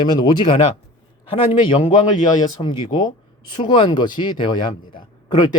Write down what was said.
오직 하나, 하나님의 영광을 위하여 섬기고 수고한 것이 되어야 합니다. 그럴 때.